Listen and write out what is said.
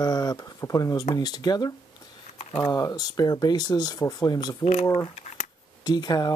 For putting those minis together. Spare bases for Flames of War, decal.